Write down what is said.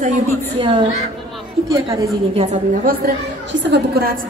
Să iubiți în fiecare zi din viața dumneavoastră și să vă bucurați.